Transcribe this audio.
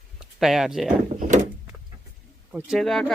తయారు చేయాలి. వచ్చేదాకా.